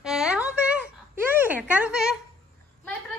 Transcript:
É, vamos ver. E aí? Eu quero ver. Mas pra